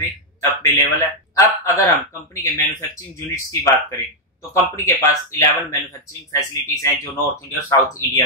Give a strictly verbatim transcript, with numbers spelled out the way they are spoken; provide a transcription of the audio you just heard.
में अवेलेबल है। अब अगर हम कंपनी के मैन्युफैक्चरिंग यूनिट्स की बात करें तो कंपनी के पास ग्यारह मैन्युफैक्चरिंग फैसिलिटीज हैं जो नॉर्थ इंडिया और साउथ इंडिया।